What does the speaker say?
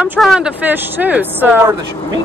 I'm trying to fish too, so. Me